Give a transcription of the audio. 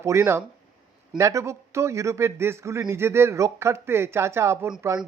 পরিণাম, ন্যাটোভুক্ত ইউরোপের দেশগুলি নিজেদের রক্ষার্থে চাচা আপন প্রাণ।